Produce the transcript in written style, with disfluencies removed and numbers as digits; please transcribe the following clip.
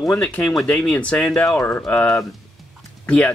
One that came with Damien Sandow, or yeah,